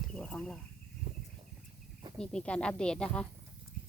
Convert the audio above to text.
ถั่วของเรา นี่เป็นการอัปเดตนะคะ